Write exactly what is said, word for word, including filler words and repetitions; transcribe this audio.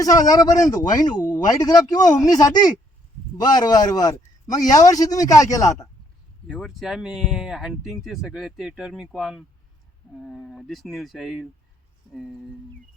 वीस हजारापर्यंत wine white grub किंवा हुमणीसाठी. बर बर बर मग यावर्षी तुम्ही काय केलं आता? यावर्षी आम्ही हंटिंगचे सगळे ते टर्मिकॉन, डिस्निल शाईल.